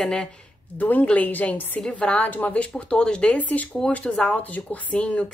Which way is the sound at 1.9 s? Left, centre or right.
Left.